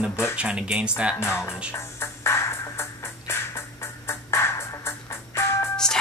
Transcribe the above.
The book trying to gain stat knowledge.